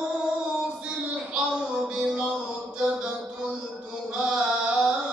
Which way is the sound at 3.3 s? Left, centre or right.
Centre.